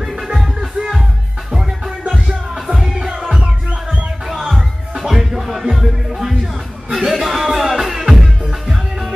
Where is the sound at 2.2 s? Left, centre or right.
Right.